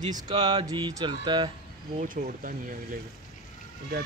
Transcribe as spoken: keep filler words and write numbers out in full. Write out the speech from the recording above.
जिसका जी चलता है वो छोड़ता नहीं है अगले को।